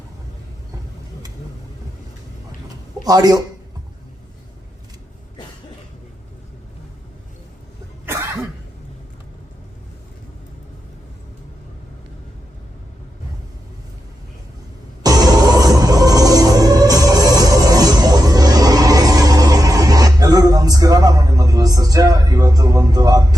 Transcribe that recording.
Audio. ಎಲ್ರಿಗೂ ನಮಸ್ಕಾರ. ನಾನು ನಿಮ್ಮ ಧ್ರುವ ಸರ್ಜಾ. ಇವತ್ತು ಒಂದು.